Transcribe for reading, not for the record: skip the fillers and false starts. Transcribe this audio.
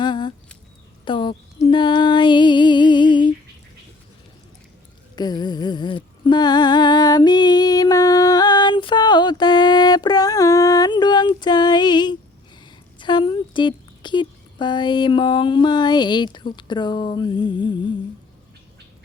ตกใน เกิดมามีมารเฝ้าแต่ประหารดวงใจ ช้ำจิตคิดไปมองไม่ทุกตรม